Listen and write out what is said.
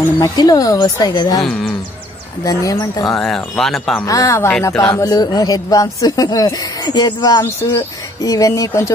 మట్టిలో వస్తాయి కదా, దాన్ని ఏమంటారు? వానపాములు, వానపాములు, హెడ్ వామ్స్ ఇవన్నీ కొంచెం.